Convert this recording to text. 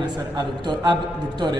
Van a ser abductores.